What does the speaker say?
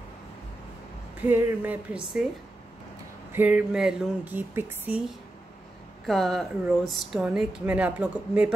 फिर मैं लूँगी पिक्सी का रोज़ टॉनिक। मैंने आप लोगों को, मेरे।